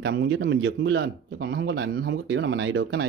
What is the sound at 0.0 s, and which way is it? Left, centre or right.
Speech, right.